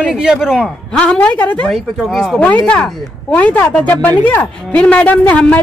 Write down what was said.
नहीं किया फिर वहाँ? हाँ, हम वही कर रहे थे, वहीं पे, क्योंकि इसको वही था। तो जब बन गया फिर मैडम ने हम।